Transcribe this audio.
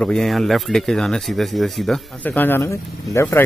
तो भैया यहाँ लेफ्ट लेके जाना है, सीधा सीधा सीधा। कहाँ से कहाँ जाना है? Left right.